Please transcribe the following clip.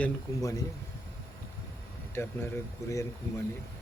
Company, এটা আপনার Korean company.